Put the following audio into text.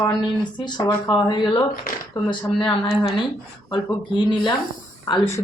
খাবার নিয়ে নিচ্ছি, সবার খাওয়া হয়ে গেল, তোমাদের সামনে আনাই হয়নি। অল্প ঘি নিলাম, আলু।